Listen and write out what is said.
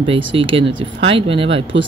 Bell so you get notified whenever I post.